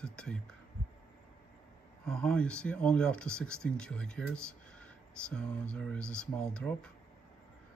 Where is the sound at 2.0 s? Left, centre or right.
Centre.